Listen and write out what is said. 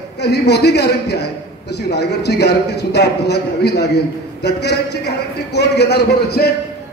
का ही मोदी गॅरंटी आहे, तशी रायगडची गॅरंटी सुद्धा आपल्याला घ्यावी लागेल. तटकऱ्यांची गॅरंटी कोण घेणार बरं शेठ?